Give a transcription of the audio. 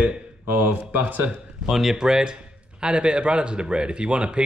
Of butter on your bread, add a bit of butter to the bread. If you want a